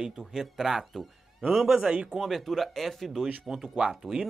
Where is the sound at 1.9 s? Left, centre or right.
Right.